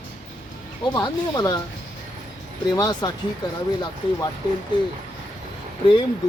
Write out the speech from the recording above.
हो, मान्य आहे मला, प्रेमासाठी करावे लागते वाटेल ते. प्रेम.